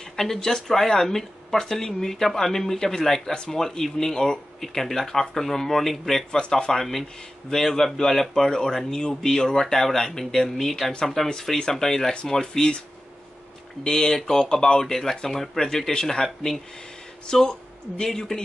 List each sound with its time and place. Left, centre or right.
0.1 s speech: centre
13.8 s speech: centre